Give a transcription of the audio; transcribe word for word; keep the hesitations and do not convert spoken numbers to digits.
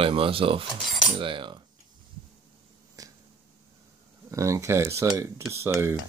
Myself. Here they are. Okay, so just so